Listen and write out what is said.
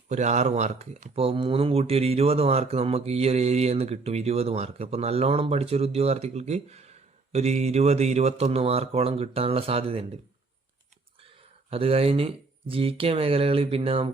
ഒരു 6 മാർക്ക്. അപ്പോൾ മൂന്നും കൂട്ടി ഒരു 20 മാർക്ക് നമുക്ക് ഈ ഒരു ഏരിയയിൽ നിന്ന് കിട്ടും, 20 മാർക്ക്. അപ്പോൾ നല്ലോണം പഠിച്ചൊരു ഉദ്യോഗാർത്ഥികൾക്ക് ഒരു 20-21 മാർക്കോളം കിട്ടാനുള്ള സാധ്യതയുണ്ട്. അത് കഴിഞ്ഞ് GK മേഖലകളിൽ പിന്നെ.